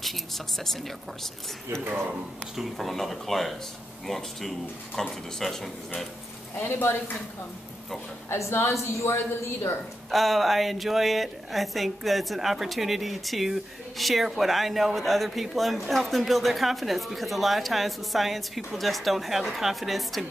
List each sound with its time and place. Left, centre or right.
0.0 s a woman's voice: centre
2.5 s a woman's voice: centre
6.6 s speech: left
8.3 s a woman's voice: left
10.1 s a woman's voice: centre